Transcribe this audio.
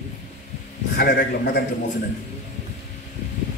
Xale rek la, magante moo fi nekk.